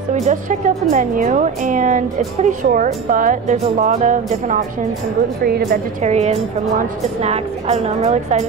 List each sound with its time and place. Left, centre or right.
0.1 s speech: right